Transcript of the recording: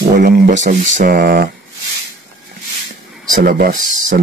Walang basag sa labas. Sa